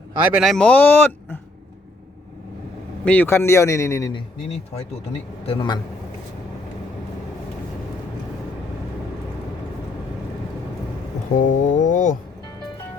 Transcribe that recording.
หายไปไหนหมด มีอยู่คันเดียวนี่นี่นี่นี่นี่นี่ถอยตูดตรงนี้ เติมน้ำมัน โอ้โห